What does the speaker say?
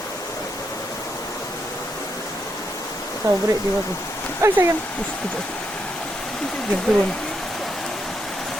Tak tahu brake dia bagus. Ay sayang. Ush, kejap. Jom turun.